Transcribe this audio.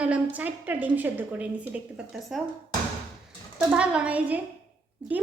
আমি 4টা ডিম সেদ্ধ করে নিছি, দেখতে পাচ্ছ। তো ভাবলাম এই যে ডিম।